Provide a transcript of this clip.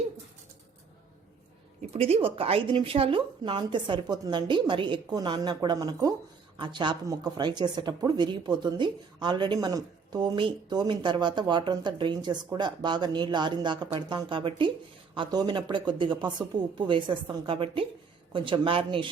ఇప్పుడు ఇది ఒక 5 నిమిషాలు నానితే సరిపోతుందండి. మరి ఎక్కువ నాన్న కూడా మనకు ఆ చేప ముక్క ఫ్రై చేసేటప్పుడు విరిగిపోతుంది. ఆల్రెడీ మనం తోమిన తర్వాత వాటర్ అంతా డ్రైన్ చేసి కూడా బాగా నీళ్లు ఆరిన దాకా పెడతాం కాబట్టి, ఆ తోమినప్పుడే కొద్దిగా పసుపు ఉప్పు వేసేస్తాం కాబట్టి కొంచెం మ్యారినేషన్.